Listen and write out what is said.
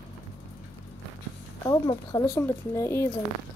أول ما بتخلصهم بتلاقيه زي.